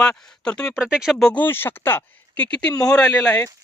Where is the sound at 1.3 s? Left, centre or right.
Left; by 2.9 s centre.